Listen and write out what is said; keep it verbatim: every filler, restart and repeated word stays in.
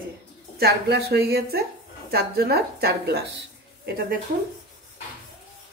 চার গ্লাস হয়ে গেছে, চারজনার চার গ্লাস। এটা দেখুন।